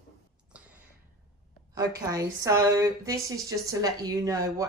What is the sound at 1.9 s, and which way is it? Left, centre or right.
Speech, centre.